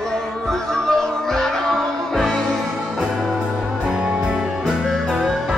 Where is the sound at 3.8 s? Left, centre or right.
Centre.